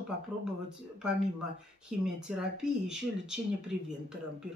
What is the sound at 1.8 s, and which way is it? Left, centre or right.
Speech, centre.